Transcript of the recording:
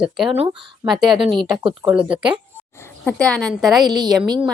ಮತ್ತು ಅದು ನೀಟಾಗಿ ಕುತ್ಕೊಳ್ಳೋದಕ್ಕೆ. ಮತ್ತು ಆನಂತರ ಇಲ್ಲಿ ಎಮ್ಮಿಂಗ್.